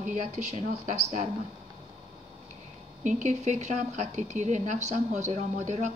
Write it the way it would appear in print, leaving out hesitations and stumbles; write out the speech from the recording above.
شناخت است در من. اینکه فکرم خط تیره نفسم حاضر آماده را.